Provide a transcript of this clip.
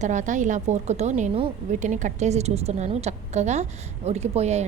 తర్వాత ఇలా ఫోర్క్తో నేను వీటిని కట్ చేసి చూస్తున్నాను. చక్కగా ఉడికిపోయాయి.